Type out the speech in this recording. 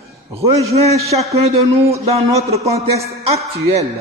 Rejoint chacun de nous dans notre contexte actuel.